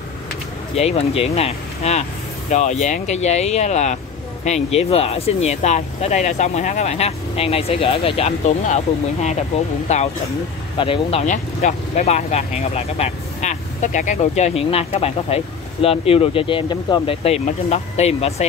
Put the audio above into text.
Giấy vận chuyển nè ha. Rồi dán cái giấy là hàng dễ vỡ xin nhẹ tay. Tới đây là xong rồi ha các bạn ha. Hàng này sẽ gửi về cho anh Tuấn ở phường 12 thành phố Vũng Tàu, tỉnh Bà Rịa Vũng Tàu nhé. Rồi bye bye và hẹn gặp lại các bạn. Tất cả các đồ chơi hiện nay các bạn có thể lên yeudochoitrem.com để tìm ở trên đó, tìm và xem.